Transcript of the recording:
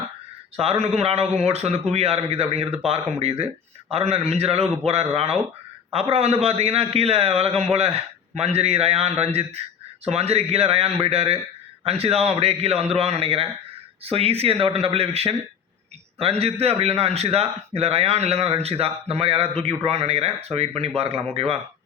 So அருணுக்கும் ராணவுக்கும் oats வந்து குவிய ஆரம்பிக்குது அப்படிங்கிறது பார்க்க முடியுது. அருணன் மிஞ்சுற அளவுக்கு போகிறார் ராணவ். அப்புறம் வந்து பார்த்தீங்கன்னா கீழே வழக்கம் போல் மஞ்சரி, ரயான், ரஞ்சித். ஸோ மஞ்சரி கீழே ரயான் போயிட்டார். அன்ஷிதாவும் அப்படியே கீழே வந்துருவாங்கன்னு நினைக்கிறேன். ஸோ ஈஸியாக இந்த வட்டம் டபுள் எவிக்ஷன். ரஞ்சித்து அப்படி இல்லைன்னா அன்ஷிதா, இல்லை ரயான் இல்லைன்னா ரன்ஷிதா, இந்த மாதிரி யாராவது தூக்கி விட்ருவாங்கன்னு நினைக்கிறேன். ஸோ வெயிட் பண்ணி பார்க்கலாம், ஓகேவா?